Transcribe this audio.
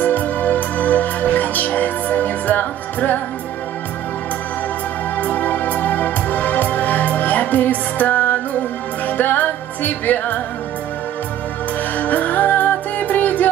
Кончается не завтра. Я перестану ждать тебя, а ты придешь.